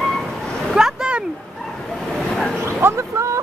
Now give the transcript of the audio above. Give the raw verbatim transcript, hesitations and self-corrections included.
Grab them! On the floor!